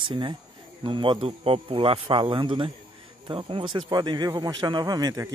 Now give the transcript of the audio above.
Né? No modo popular falando, né? Então, como vocês podem ver, eu vou mostrar novamente aqui.